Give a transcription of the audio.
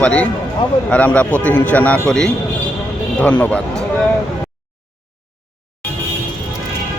পারি আর আমরা প্রতিহিংসা না করি। ধন্যবাদ।